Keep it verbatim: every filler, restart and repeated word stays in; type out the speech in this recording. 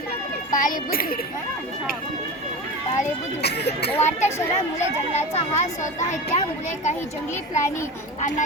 पाळे बुद्रुक पाळे बुद्रुक. वाढत्या शहरांमुळे जंगलाचा ऱ्हास होत आहे. त्यामुळे काही जंगली प्राणी.